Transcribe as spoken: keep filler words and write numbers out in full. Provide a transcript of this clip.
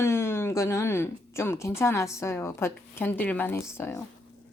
거는 좀 괜찮았어요. 견딜만 했어요.